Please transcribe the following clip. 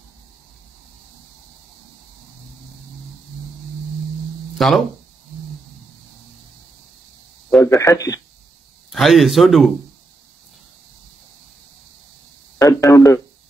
Halo. Waa Garxajis. Haye, soo dhawow. Aad baan u.